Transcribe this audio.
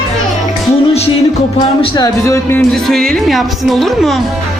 Bunun şeyini koparmışlar. Biz öğretmenimize söyleyelim yapsın, olur mu?